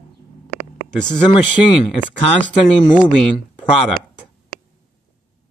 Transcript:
This is a machine. It's constantly moving product.